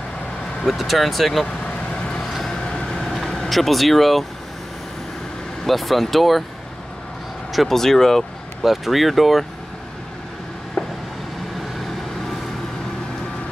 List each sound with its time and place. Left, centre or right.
0.7 s speech: centre
1.9 s vehicle: left
3.4 s speech: centre
5.7 s speech: centre
7.5 s speech: centre
8.6 s speech: centre